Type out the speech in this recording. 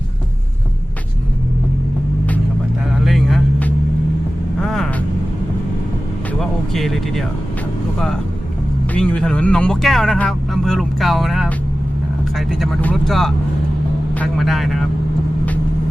นี่ครับอัตราการเร่งฮะ ถือว่าโอเคเลยทีเดียวครับแล้วก็ วิ่งอยู่ถนนหนองบัวแก้วนะครับอำเภอหล่มเก่านะครับ ใครที่จะมาดูรถก็ ทักมาได้นะครับ